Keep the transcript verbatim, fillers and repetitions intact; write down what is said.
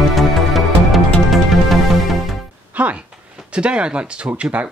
Hi, today I'd like to talk to you about